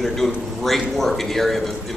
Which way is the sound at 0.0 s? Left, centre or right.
Centre.